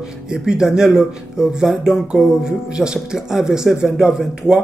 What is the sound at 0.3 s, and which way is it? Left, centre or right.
Speech, centre.